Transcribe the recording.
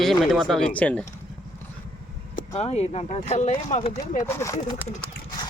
మిగతా మొత్తం ఇచ్చేయండి. ఏంటంటే తెల్లవి మాకు మిగతా చేసుకుంటాం.